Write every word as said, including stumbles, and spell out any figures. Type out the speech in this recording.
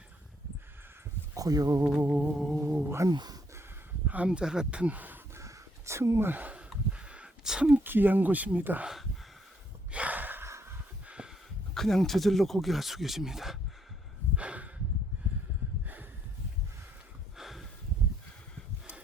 고요한 암자 같은 정말 참 귀한 곳입니다. 그냥 저절로 고개가 숙여집니다.